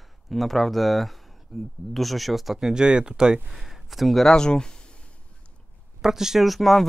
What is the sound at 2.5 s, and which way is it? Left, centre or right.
Speech, centre.